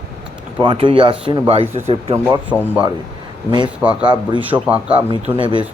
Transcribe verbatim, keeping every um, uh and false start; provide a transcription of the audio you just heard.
পাঁচই আশ্বিন বাইশে সেপ্টেম্বর সোমবারে। মেষ ফাঁকা, বৃষ ফাঁকা, মিথুনে বেশ।